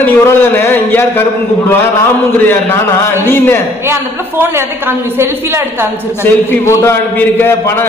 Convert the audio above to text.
நீ ஒரு ஆள் தானே, இங்க யார் கருப்புன்னு கூப்பிடுவா? ராமுங்கிறது யார்? நானா? நீ என்ன? ஏ அந்த பிள்ளை போன்ல எல்லாத்தையும் காமிச்சு செல்ஃபிலாம் எடுத்து அனுப்பிச்சிருக்கேன். செல்ஃபி போட்டோ அனுப்பியிருக்க, பணம்.